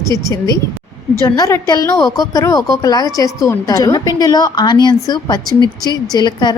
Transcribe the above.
ఇచ్చింది. జొన్న రొట్టెలను ఒక్కొక్కరు ఒక్కొక్కలాగా చేస్తూ ఉంటారు. జొన్న పిండిలో ఆనియన్స్, పచ్చిమిర్చి, జీలకర్ర.